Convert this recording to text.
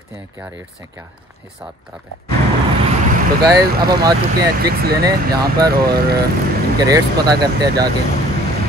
देखते हैं क्या रेट्स हैं, क्या हिसाब किताब है। तो गाइस अब हम आ चुके हैं चिक्स लेने यहाँ पर और इनके रेट्स पता करते हैं जाके।